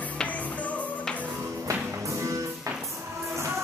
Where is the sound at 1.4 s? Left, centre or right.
Right.